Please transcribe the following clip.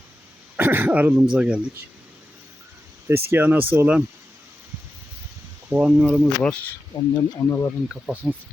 Arılığımıza geldik. Eski anası olan kovanlarımız var. Onların analarının kafasını.